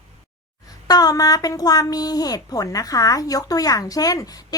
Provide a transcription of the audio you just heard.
ต่อมาเป็นความมีเหตุผลนะคะ ยกตัวอย่างเช่น